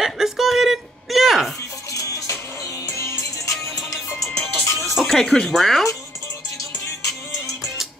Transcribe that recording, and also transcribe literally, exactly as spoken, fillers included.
Let's go ahead and, yeah. Okay, Chris Brown.